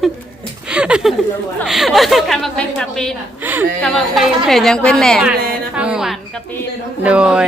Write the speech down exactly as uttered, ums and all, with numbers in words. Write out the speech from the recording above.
คันมาเป็นกับปีน คันมาเป็น เห็นยังเป็นแหน่ พาขวัญกับปีน โดย